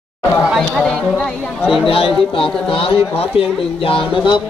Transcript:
ไปพระแดงได้ยัง สิ่งใดที่ปรารถนาให้ขอเพียงหนึ่งอย่างนะครับ